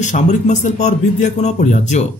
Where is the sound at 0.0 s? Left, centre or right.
Left.